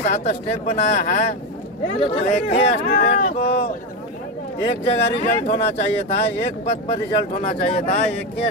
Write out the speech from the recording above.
7 step बनाया है, तो एक ही स्टूडेंट को एक जगह रिजल्ट होना चाहिए था, एक पद पर रिजल्ट होना चाहिए था, एक ही।